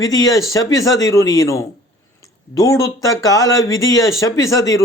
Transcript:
ವಿಧಿಯ ಶಪಿಸದಿರು ನೀನು, ದೂಡುತ್ತ ಕಾಲ ವಿಧಿಯ ಶಪಿಸದಿರು.